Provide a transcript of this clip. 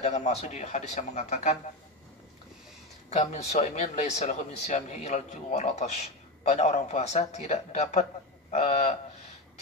Jangan masuk di hadis yang mengatakan kam min shaimin laisa lahu min siyamihi illal ju' wal atash. Banyak orang puasa tidak dapat.